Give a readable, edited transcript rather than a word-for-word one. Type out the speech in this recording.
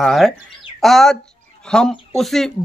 है। आज हम उसी।